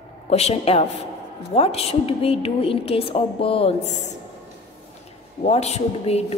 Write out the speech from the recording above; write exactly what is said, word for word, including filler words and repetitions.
Question F. What should we do in case of burns? What should we do?